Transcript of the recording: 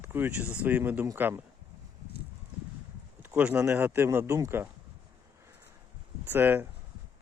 Слідкуючи за своїми думками. От кожна негативна думка — це